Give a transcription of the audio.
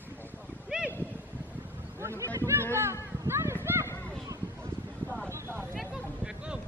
Kijk om je heen.